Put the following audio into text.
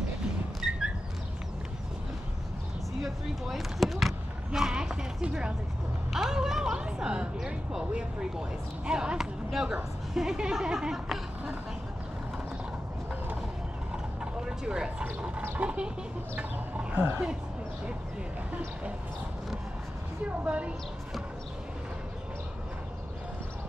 So you have three boys too? Yeah, I actually have two girls at school. Oh, wow, awesome. Very cool. We have three boys. Oh, awesome. No girls. Older two are at school. What you doing, buddy?